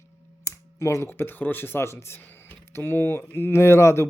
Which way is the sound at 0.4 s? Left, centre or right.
Left.